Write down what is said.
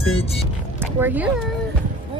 Bitch. We're here.